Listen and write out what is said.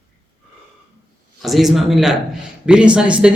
Aziz müminler, bir insan istediği